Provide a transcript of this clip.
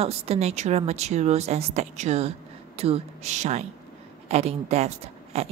Helps the natural materials and texture to shine, adding depth and